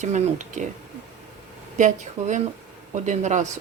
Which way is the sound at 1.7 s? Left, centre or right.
Right.